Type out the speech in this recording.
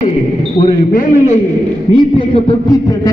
ஒரு மேல்நிலை நீர்த்தேக்க தொட்டி.